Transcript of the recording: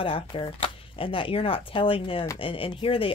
after, and that you're not telling them. And here they